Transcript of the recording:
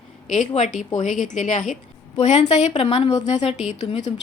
एक वाटी पोहे घेतलेले आहेत. पोह्यांचं हे प्रमाण मोजण्यासाठी तुम्ही तुमच्या